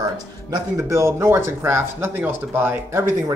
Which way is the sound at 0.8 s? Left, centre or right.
Right.